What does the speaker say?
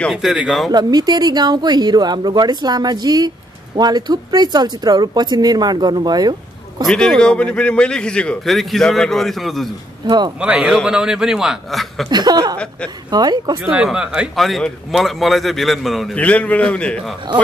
मितेरी गाउँ। ल, मितेरी गाउँको हिरो हाम्रो गणेश लामाजी, उहाँले थुप्रै चलचित्रहरू पछि निर्माण गर्नुभयो। मितेरी गाउँ पनि फेरि मैले खिचेको। फेरि खिच्ने गौरीसँग दुजु। मलाई हिरो बनाउने पनि उहाँ। है, कस्तो है। अनि मलाई चाहिँ भिलेन बनाउने। भिलेन बनाउने।